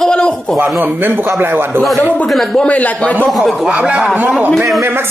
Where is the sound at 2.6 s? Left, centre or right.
Left.